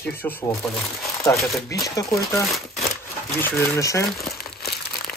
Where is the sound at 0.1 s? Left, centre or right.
Centre.